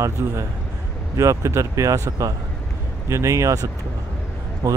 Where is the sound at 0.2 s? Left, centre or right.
Right.